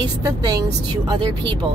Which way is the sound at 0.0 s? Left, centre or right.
Centre.